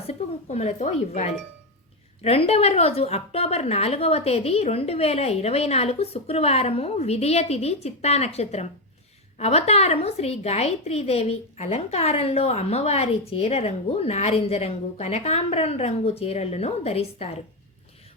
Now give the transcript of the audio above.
పసుపు కుంకుమలతో ఇవ్వాలి. రెండవ రోజు అక్టోబర్ 4వ తేదీ 2024 శుక్రవారము, విదియ తిథి, చిత్తా నక్షత్రం. అవతారము శ్రీ గాయత్రీదేవి. అలంకారంలో అమ్మవారి చీర రంగు నారింజ రంగు, కనకాంబరం రంగు చీరలను ధరిస్తారు.